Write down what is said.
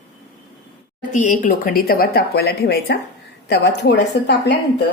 ती एक लोखंडी तवा तापवायला ठेवायचा. तवा थोडासा तापल्यानंतर.